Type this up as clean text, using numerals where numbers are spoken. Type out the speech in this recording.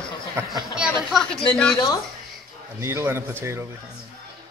Yeah, but probably did The not. needle? A needle and a potato behind it.